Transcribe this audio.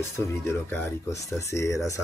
Questo video lo carico stasera.